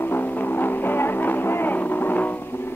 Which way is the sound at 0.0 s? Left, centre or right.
Left.